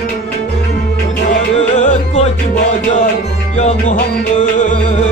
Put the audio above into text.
کوچ بازار یا محمد۔